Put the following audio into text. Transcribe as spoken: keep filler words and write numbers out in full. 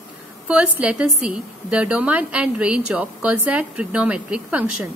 First, let us see the domain and range of cosec trigonometric function.